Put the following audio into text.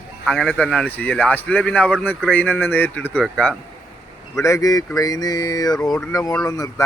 അങ്ങനെ തന്നെയാണ് ചെയ്യുക. ലാസ്റ്റിൽ പിന്നെ അവിടുന്ന് ക്രെയിൻ തന്നെ നേരിട്ടെടുത്ത് വെക്കാം. ഇവിടേക്ക് ക്രെയിന് റോഡിന്റെ മുകളിലൊന്നും നിർത്താൻ.